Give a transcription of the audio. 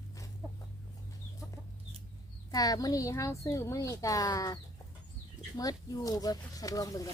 กะมื้อนี้เฮาซื้อมื้อนี้กะ มืดอยู่บ่สะดวกเบิ่งกัน